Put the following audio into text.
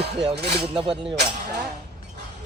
เดี๋ยวจะไปดูดนะเพิ่นนี่ว่ะ